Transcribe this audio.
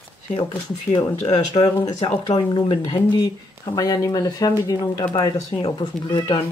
Finde ich auch ein bisschen viel. Und Steuerung ist ja auch, glaube ich, nur mit dem Handy. Hat man ja nicht mehr eine Fernbedienung dabei. Das finde ich auch ein bisschen blöd dann.